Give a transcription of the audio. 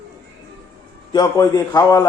ત્યાં કોઈ દેખાવા.